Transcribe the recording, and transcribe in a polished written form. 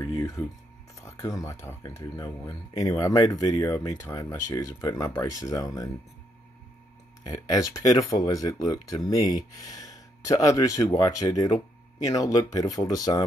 You who, fuck, who am I talking to? No one. Anyway, I made a video of me tying my shoes and putting my braces on, and as pitiful as it looked to me, to others who watch it, it'll, you know, look pitiful to some.